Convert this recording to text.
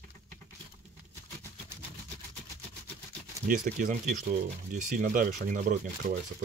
Есть такие замки, что где сильно давишь, они наоборот не открываются.